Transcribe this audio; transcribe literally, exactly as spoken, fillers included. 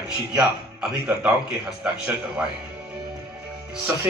या अभिकर्ताओं के हस्ताक्षर करवाएं। सफेद।